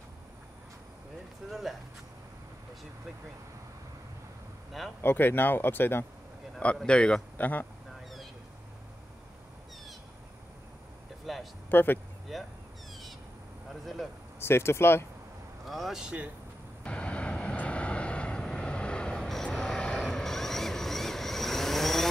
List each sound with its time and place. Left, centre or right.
1.5 s speech: centre
5.0 s speech: left
6.9 s a man's voice: centre
7.3 s speech: left
11.3 s a sound: centre
11.7 s speech: left
12.3 s speech: centre
14.4 s speech: left
15.6 s speech: centre
16.0 s speech: right
16.8 s vehicle: centre